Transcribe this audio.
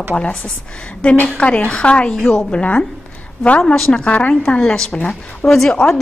Olasiz. Demak, qarang, ha, yo'q bilan va mana shunaqa rang tanlash bilan. Вроде oddiy.